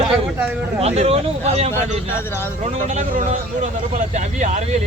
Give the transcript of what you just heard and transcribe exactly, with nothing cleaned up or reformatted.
వంద రోజులు ఉపాధి హామీ పని చేసిన రెండు వందలకు రెండు మూడు వందల రూపాయలు వస్తాయి. అవి ఆరు వేలు.